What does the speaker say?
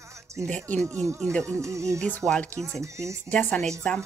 in this world, kings and queens. Just an example.